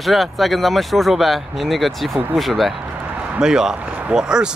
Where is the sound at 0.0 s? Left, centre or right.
Centre.